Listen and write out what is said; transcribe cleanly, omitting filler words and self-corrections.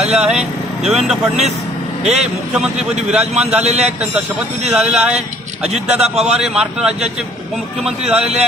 झालेलं आहे. देवेंद्र फडणवीस हे मुख्यमंत्रीपदी विराजमान झालेले आहेत, त्यांचा शपथविधी झालेला आहे. अजितदादा पवार हे महाराष्ट्र राज्याचे उपमुख्यमंत्री झालेले आहेत.